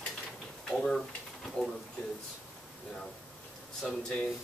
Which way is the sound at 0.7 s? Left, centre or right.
Centre.